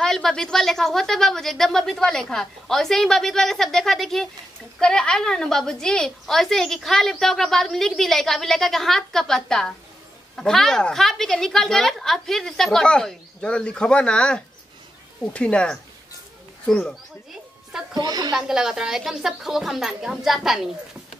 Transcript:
भइल बबीतवा लेखा होते बाबूजी, एकदम बबीतवा लेखा। ऐसे ही बबीतवा के सब देखा देखी करे आयल ना बाबूजी, ऐसे ही कि खा लेब तो ओकरा बाद में लिख दी लड़का, अभी लड़का के हाथ का पत्ता खा पी के निकल गए और फिर रिश्ता कट गइल। जरा लिखबा ना उठी ना, सुन लो। बाबूजी सब खवा खानदान के लगात रहा, एकदम सब खवा खानदान के, हम जाता नहीं।